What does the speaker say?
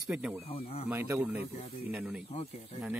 పెట్టినా కూడా మా ఇంట్లో కూడా ఉన్నాయి ఇప్పుడు ఇన్ని ఉన్నాయి.